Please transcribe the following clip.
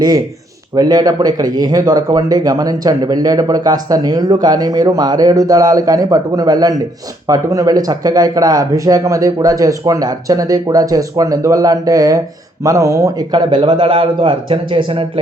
వెళ్ళేటప్పుడు ఇక్కడ ఏమీ దొరకవండి, గమనించండి. వెళ్ళేటప్పుడు కాస్త నీళ్లు కానీ మీరు మారేడు దళాలు కానీ పట్టుకుని వెళ్ళండి. పట్టుకుని వెళ్ళి చక్కగా ఇక్కడ అభిషేకం అది కూడా చేసుకోండి, అర్చన అది కూడా చేసుకోండి. ఎందువల్ల అంటే మనం ఇక్కడ బిల్వదళాలతో అర్చన చేసినట్లయితే.